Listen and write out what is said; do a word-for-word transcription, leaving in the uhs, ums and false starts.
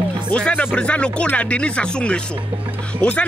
Oza na président lokola Denis Sassou Nguesso, oza.